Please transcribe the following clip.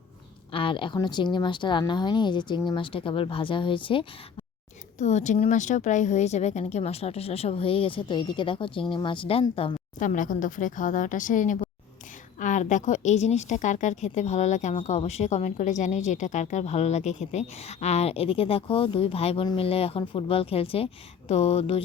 আর এখনও চিংড়ি মাছটা রান্না হয়নি, এই যে চিংড়ি মাছটা কেবল ভাজা হয়েছে। তো চিংড়ি মাছটাও প্রায় হয়ে যাবে, কেন কি মশলা টশলা সব হয়ে গেছে। তো এইদিকে দেখো চিংড়ি মাছ ডান। তো আমরা এখন দুপুরে খাওয়া দাওয়াটা সেরে নেব। আর দেখো এই জিনিসটা কার কার খেতে ভালো লাগে আমাকে অবশ্যই কমেন্ট করে জানিও যে এটা কার কার ভালো লাগে খেতে। আর এদিকে দেখো দুই ভাই বোন মিলে এখন ফুটবল খেলছে। তো।